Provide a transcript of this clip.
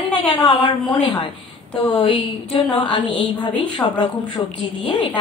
না কেন আমার মনে হয়, তো এই জন্য আমি এইভাবেই সব রকম সবজি দিয়ে এটা।